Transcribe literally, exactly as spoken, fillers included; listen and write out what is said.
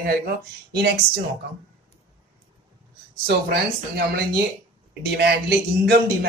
ഈ നെക്സ്റ്റ് നോക്കാം. So friends, നമ്മളിനി ഡിമാൻഡിൽ ഇൻകം ഡിമാൻഡ്.